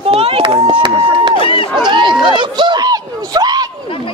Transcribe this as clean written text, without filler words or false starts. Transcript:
Play machine.